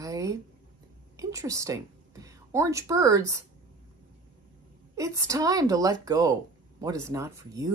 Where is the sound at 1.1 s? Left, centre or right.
Centre.